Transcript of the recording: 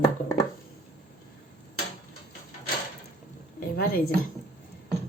করব। এবার এই যে।